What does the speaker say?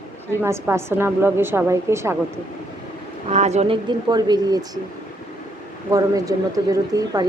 রিমাস personal ব্লগে সবাইকে স্বাগত। আজ অনেক দিন পর বেরিয়েছি, গরমের জন্য তো বেরোতেই পারি।